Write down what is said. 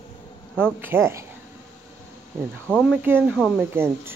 Okay. And home again, home again.